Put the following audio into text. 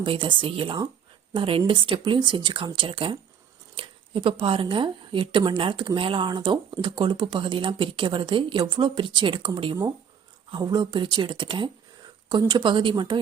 நம்ம இதை செய்யலாம். நான் 2 ஸ்டெப்லேயும் செஞ்சு காமிச்சிருக்கேன். இப்போ பாருங்கள், 8 மணி நேரத்துக்கு மேலே ஆனதும் இந்த கொழுப்பு பகுதியெல்லாம் பிரிக்க வருது. எவ்வளோ பிரித்து எடுக்க முடியுமோ அவ்வளோ பிரித்து எடுத்துட்டேன். கொஞ்சம் பகுதி மட்டும்.